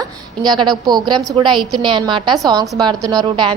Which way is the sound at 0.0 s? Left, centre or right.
Centre.